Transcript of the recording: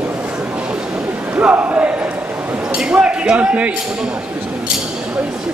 Keep working, Go on, Pete.